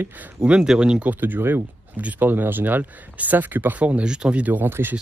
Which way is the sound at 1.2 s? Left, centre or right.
Right.